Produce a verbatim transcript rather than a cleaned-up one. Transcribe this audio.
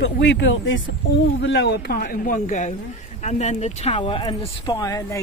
But we built this all the lower part in one go, and then the tower and the spire later.